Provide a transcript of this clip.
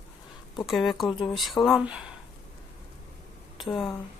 Поки викладу весь хлам. Так.